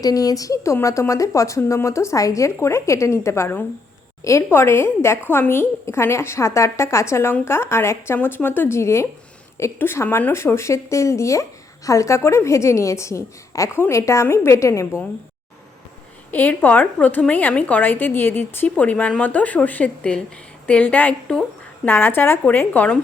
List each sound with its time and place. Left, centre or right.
0.0 s a woman's voice: left
4.4 s a woman's voice: left
16.3 s a woman's voice: left